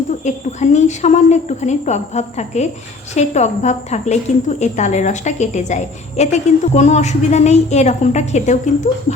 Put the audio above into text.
একটুখানি, সামান্য একটুখানি টক ভাব থাকে, সেই টক ভাব থাকলেই কিন্তু এই তালের রসটা কেটে যায়। এতে কিন্তু কোনো অসুবিধা নেই, এরকমটা খেতেও কিন্তু।